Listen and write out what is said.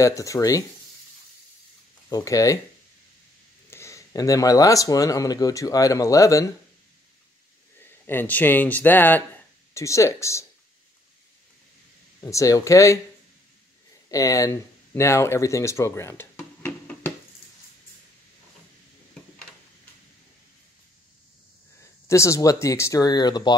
That to 3. Okay. And then my last one, I'm going to go to item 11 and change that to 6. And say okay. And now everything is programmed. This is what the exterior of the box